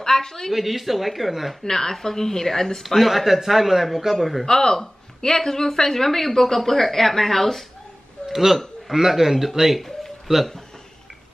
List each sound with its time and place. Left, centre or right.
0.0 s a sound: centre
0.5 s speech: centre
1.6 s speech: centre
2.8 s speech: centre
4.5 s speech: centre
8.3 s a man's voice: centre
10.3 s speech: centre